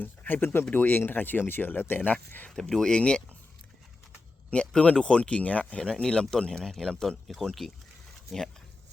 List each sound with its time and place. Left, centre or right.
0.0 s speech: left
2.5 s speech: centre
4.5 s speech: centre